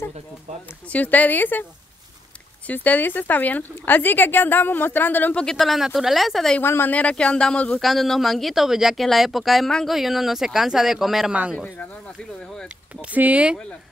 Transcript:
Si usted dice. Si usted dice, está bien. Así que aquí andamos mostrándole un poquito la naturaleza. De igual manera que andamos buscando unos manguitos, pues ya que es la época de mangos y uno no se cansa de comer mangos. Sí.